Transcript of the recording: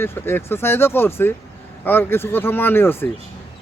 এক্সারসাইজও করছি, আর কিছু কথা মানিওছি।